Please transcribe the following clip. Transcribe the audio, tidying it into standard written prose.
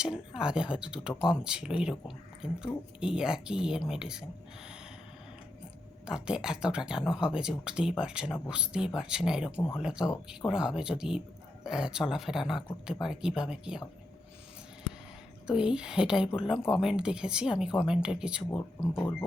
আগে হয়তো দুটো কম ছিল এরকম, কিন্তু এই একই এর মেডিসিন, তাতে এতটা কেন হবে যে উঠতেই পারছে না, বসতেই পারছে না? এরকম হলে তো কী করে হবে? যদি চলাফেরা না করতে পারে কীভাবে কী হবে? তো এটাই বললাম। কমেন্ট দেখেছি আমি, কমেন্টের কিছু বলবো।